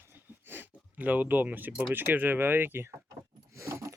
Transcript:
Для удобності, бо бички вже великі.